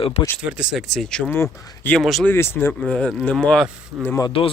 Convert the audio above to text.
По четвертій секції, чому є можливість, нема дозволу.